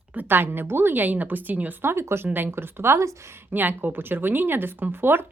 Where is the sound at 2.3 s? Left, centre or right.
Right.